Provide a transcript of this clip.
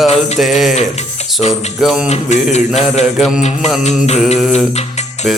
தேர் சொர்க்கம் வீணரகம் அன்று.